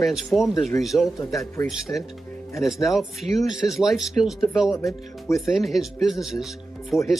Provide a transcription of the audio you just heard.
Transformed as a result of that brief stint and has now fused his life skills development within his businesses for his